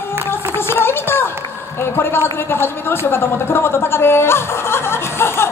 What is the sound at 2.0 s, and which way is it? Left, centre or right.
Speech, left.